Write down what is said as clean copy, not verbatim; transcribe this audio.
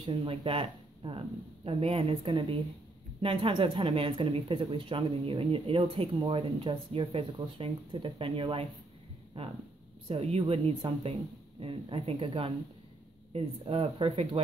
Like that, a man is going to be, 9 times out of 10, a man is going to be physically stronger than you, and it'll take more than just your physical strength to defend your life. So you would need something, and I think a gun is a perfect way.